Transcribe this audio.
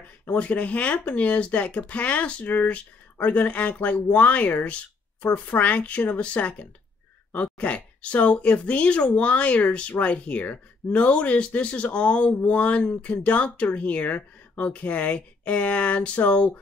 And what's going to happen is that capacitors are going to act like wires for a fraction of a second. Okay, so if these are wires right here, notice this is all one conductor here, okay, and so